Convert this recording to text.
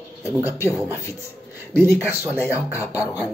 Yadunga pia vo mafitsi. Be neka swala yaho kaparo